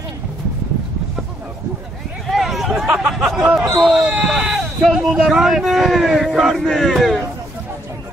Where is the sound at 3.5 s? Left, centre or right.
Centre.